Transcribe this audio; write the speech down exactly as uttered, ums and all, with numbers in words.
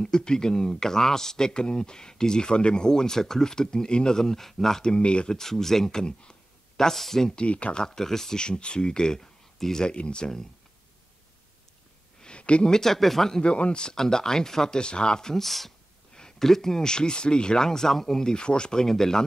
Üppigen Grasdecken, die sich von dem hohen, zerklüfteten Inneren nach dem Meere zusenken. Das sind die charakteristischen Züge dieser Inseln. Gegen Mittag befanden wir uns an der Einfahrt des Hafens, glitten schließlich langsam um die vorspringende Land.